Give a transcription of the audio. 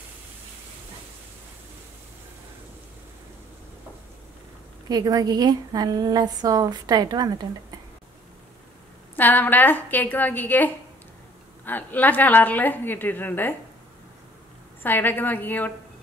Cake നോക്കിക്കേ, നല്ല സോഫ്റ്റായിട്ട് വന്നിട്ടുണ്ട്. നമ്മുടെ കേക്ക് നോക്കിക്കേ, നല്ല കളറിൽ കിട്ടിയിട്ടുണ്ട്. സൈഡൊക്കെ നോക്കിക്കേ.